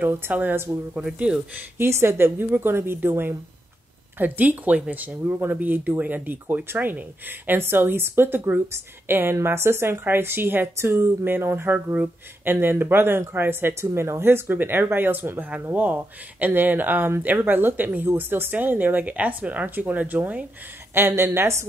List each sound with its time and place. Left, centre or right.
0.0 s speech: right
0.9 s speech: centre
1.8 s speech: right
5.2 s speech: right
10.9 s speech: right
20.9 s speech: right